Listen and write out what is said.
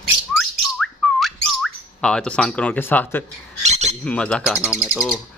आज तो सन कनूर के साथ मज़ा कर रहा हूँ मैं तो।